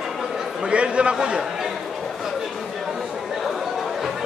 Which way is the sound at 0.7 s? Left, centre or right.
Right.